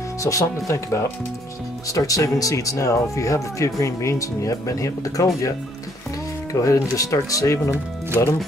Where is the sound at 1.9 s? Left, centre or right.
Left.